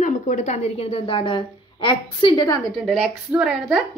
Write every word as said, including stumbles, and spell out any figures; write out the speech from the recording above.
നമുക്കിവിടെ തന്നിരിക്കുന്നത് എന്താണ്? എക്സിന്റെ തന്നിട്ടുണ്ട്. എക്സ് എന്ന് പറയുന്നത്.